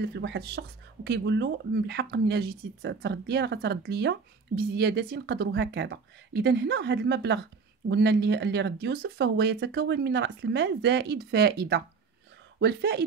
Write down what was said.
لواحد الشخص وكيقول له بالحق من جيتي ترد لي راه غترد ليا بزيادة قدرها كذا. إذا هنا هذا المبلغ قلنا اللي رد يوسف فهو يتكون من راس المال زائد فائدة، والفائدة.